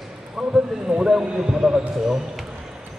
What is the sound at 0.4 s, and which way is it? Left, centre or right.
Speech, right.